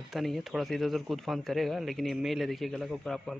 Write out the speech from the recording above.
लगता नहीं है, थोड़ा सा इधर उधर कूद फांद करेगा, लेकिन ये मेल है। देखिए गला के ऊपर आपको।